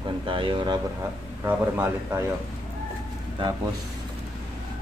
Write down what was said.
Kan tayo, rubber mallet tayo. Tapos.